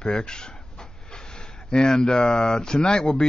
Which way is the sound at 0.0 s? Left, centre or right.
Left.